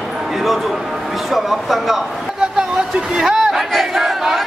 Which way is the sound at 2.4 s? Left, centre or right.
Centre.